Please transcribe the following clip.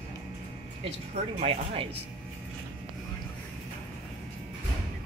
It's hurting my eyes.